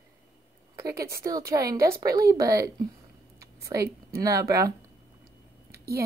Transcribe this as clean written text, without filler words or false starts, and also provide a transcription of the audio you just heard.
Cricket's still trying desperately, but it's like, nah, bro. You